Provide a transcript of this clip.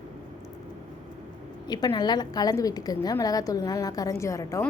இப்போ நல்லா கலந்து விட்டுக்குங்க. மிளகாத்தூள் நல்லா கரைஞ்சி வரட்டும்.